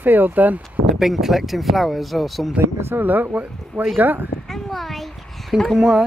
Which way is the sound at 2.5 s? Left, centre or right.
Right.